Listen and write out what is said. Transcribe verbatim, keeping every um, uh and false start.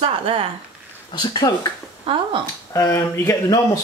That there? That's a cloak. Oh. Um, you get the normal